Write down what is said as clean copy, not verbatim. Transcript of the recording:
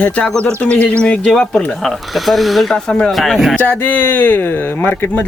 ह्याच्या अगोदर तुम्ही हे जे वापरलं त्याचा रिझल्ट असा मिळाला नाही. ह्याच्या आधी मार्केटमध्ये.